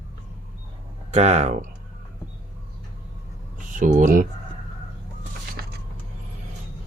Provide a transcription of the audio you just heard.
9 0